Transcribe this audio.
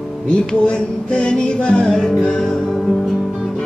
Ni puente ni barca.